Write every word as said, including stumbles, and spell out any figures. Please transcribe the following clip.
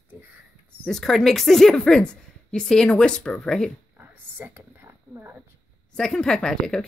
Difference. This card makes the difference. You say in a whisper, right? Uh, second pack magic. Second pack magic, okay.